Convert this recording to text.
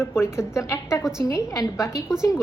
পরীক্ষা দিতাম একটা কোচিংয়েই, অ্যান্ড বাকি কোচিংগুলো।